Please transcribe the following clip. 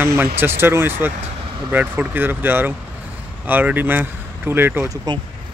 मैं मैनचेस्टर हूँ इस वक्त और ब्रैडफोर्ड की तरफ जा रहा हूँ। ऑलरेडी मैं टू लेट हो चुका हूँ।